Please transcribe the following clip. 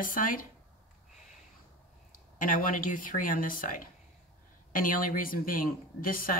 This side, and I want to do 3 on this side. And the only reason being, this side.